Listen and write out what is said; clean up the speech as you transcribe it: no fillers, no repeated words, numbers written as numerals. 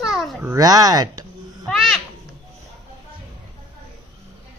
Rat. Rat.